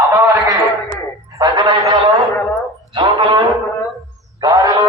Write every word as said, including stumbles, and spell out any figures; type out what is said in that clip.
అమ్మవారికి సద్య నైవేద్యాలు, జ్యోతులు, గారెలు.